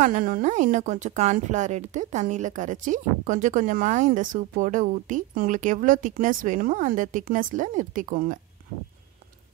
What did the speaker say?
பண்ணணுன்னா இன்னும் கொஞ்சம் கார்ன்ஃப்ளவர் எடுத்து தண்ணியில் கரைச்சி கொஞ்சம் கொஞ்சமாக இந்த சூப்போடு ஊற்றி உங்களுக்கு எவ்வளோ திக்னஸ் வேணுமோ அந்த திக்னஸில் நிறுத்திக்கோங்க.